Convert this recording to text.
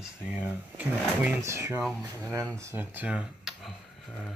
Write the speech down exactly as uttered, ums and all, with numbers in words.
It's the uh, King of Queens show. It ends at uh, uh,